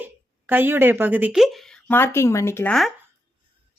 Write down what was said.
கையுடைய பகுதிக்கு மார்க்கிங் பண்ணிக்கலாம்.